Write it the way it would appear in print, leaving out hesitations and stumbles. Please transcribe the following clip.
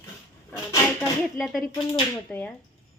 बायका घेतल्या तरी पण लोड होतो या.